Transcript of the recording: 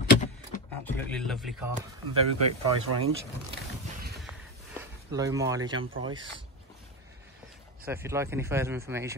Absolutely lovely car, very great price range, low mileage and price. So if you'd like any further information,